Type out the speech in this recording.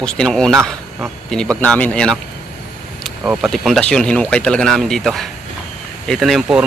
Poste ng una, no? Tinibag namin, ayan oh. Oh, pati pundasyon, hinukay talaga namin dito. Ito na yung forma.